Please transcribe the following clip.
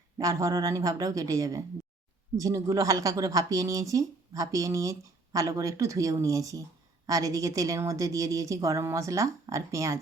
আর হরহরানি ভাবটাও কেটে যাবে। ঝিনুকগুলো হালকা করে ভাপিয়ে নিয়েছি, ভাপিয়ে নিয়ে ভালো করে একটু ধুয়েও নিয়েছি। আর এদিকে তেলের মধ্যে দিয়ে দিয়েছি গরম মশলা আর পেঁয়াজ।